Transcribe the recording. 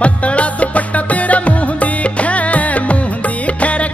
पतला दुपट्टा तेरा मुंह दिखे, मुंह दिखे।